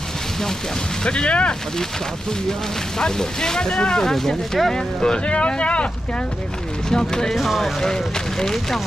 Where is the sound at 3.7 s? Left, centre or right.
Left.